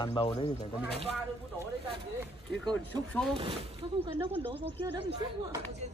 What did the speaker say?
Bầu đấy thì phải con gái. Chứ còn xúc số. Không, không cần đâu, con đổ vào kia đỡ bị xúc ạ.